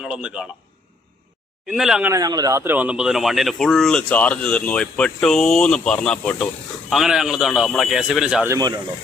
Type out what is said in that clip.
ഞങ്ങളൊന്ന് കാണാം. ഇന്നലെ അങ്ങനെ ഞങ്ങൾ രാത്രി വന്നപ്പോൾ തന്നെ വണ്ടീന്റെ ഫുള്ള് ചാർജ് തീർന്നു പോയി. പെട്ടൂന്ന് പറഞ്ഞാൽ പെട്ടു. അങ്ങനെ ഞങ്ങൾ ഇതുണ്ടോ നമ്മളെ KSEBന്റെ ചാർജ് പോയിട്ടുണ്ടോ.